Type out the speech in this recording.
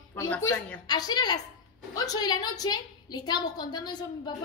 Por Y después, lasaña. Ayer a las 8 de la noche le estábamos contando eso a mi papá.